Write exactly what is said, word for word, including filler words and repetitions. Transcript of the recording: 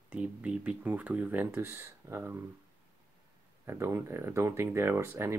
The, the big move to Juventus. Um, I don't I don't think there was any.